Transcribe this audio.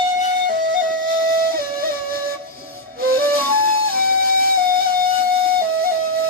(no speech)